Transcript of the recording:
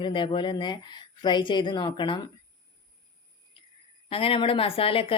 ഇതേപോലെ ഒന്ന് ഫ്രൈ ചെയ്ത് നോക്കണം. അങ്ങനെ നമ്മുടെ മസാലയൊക്കെ